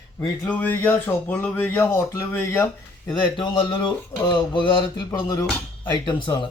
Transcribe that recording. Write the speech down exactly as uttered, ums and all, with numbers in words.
വീട്ടിൽ ഉപയോഗിക്കാം, ഷോപ്പുകളിൽ ഉപയോഗിക്കാം, ഹോട്ടലിൽ ഉപയോഗിക്കാം. ഇത് ഏറ്റവും നല്ലൊരു ആ, ഉപകാരത്തിൽപ്പെടുന്നൊരു ഐറ്റംസാണ്.